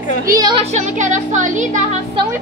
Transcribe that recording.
E eu achando que era só ali dar ração e